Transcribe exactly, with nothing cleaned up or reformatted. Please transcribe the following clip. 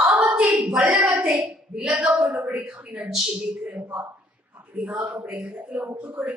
நாமத்தின் வல்லமத்தை விளங்க பண்ணும்படிக்காக நான் ஜெபிக்கிறேன்ப்பா. அப்படியாக உம்முடைய கரத்துல ஒப்பு.